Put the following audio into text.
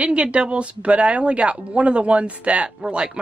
Didn't get doubles, but I only got one of the ones that were like my